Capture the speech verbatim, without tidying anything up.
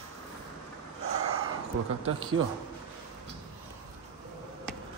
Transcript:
Vou colocar até aqui, ó.